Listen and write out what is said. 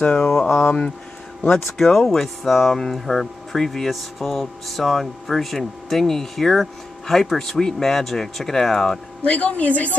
So, let's go with her previous full song version thingy here, Hypersweet Magic. Check it out. Legal Music.